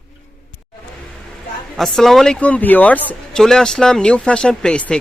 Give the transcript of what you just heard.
আসসালামু আলাইকুম ভিউয়ার্স, চলে আসলাম new fashion place থেকে।